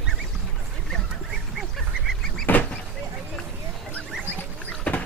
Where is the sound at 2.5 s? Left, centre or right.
Left.